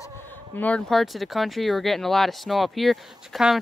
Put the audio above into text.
From northern parts of the country, we're getting a lot of snow up here. So comment.